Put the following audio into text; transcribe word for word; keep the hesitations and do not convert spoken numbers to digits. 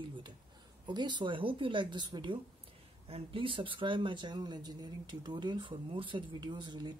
With it. Okay, so I hope you like this video, and please subscribe my channel Engineering Tutorial for more such videos related.